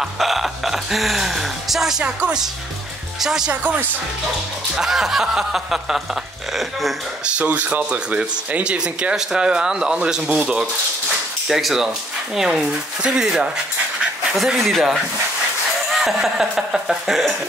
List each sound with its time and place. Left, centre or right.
0.0 s speech: centre
4.7 s speech: centre
7.3 s speech: right
11.4 s speech: centre
14.6 s speech: centre